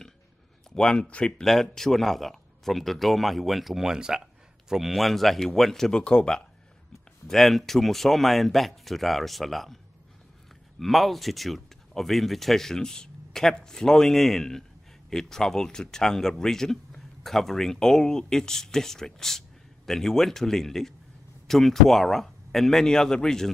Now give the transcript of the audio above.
One trip led to another. From Dodoma he went to Mwanza. From Mwanza he went to Bukoba, then to Musoma and back to Dar es Salaam. Multitude of invitations kept flowing in. He traveled to Tanga region, covering all its districts. Then he went to Lindi, to Mtwara, and many other regions.